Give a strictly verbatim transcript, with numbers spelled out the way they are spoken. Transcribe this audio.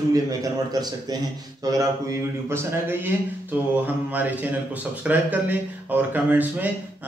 में कन्वर्ट कर सकते हैं। तो अगर आपको ये वीडियो पसंद आ गई है तो हम हमारे चैनल को सब्सक्राइब कर लें और कमेंट्स में।